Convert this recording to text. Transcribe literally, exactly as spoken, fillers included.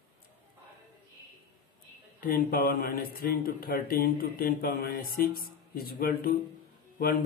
Ten power minus three into thirty into ten power minus six is equal to one.